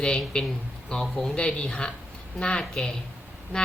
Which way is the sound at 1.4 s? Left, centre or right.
Centre.